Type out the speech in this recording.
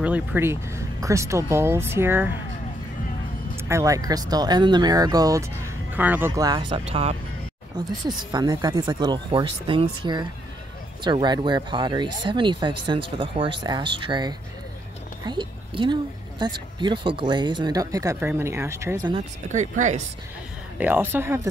Really pretty crystal bowls here. I like crystal. And then the marigold carnival glass up top. Oh, this is fun. They've got these like little horse things here. It's a redware pottery. 75 cents for the horse ashtray. You know, that's beautiful glaze, and I don't pick up very many ashtrays, and that's a great price. They also have this